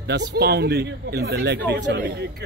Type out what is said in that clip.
That's found in the Lake Victoria.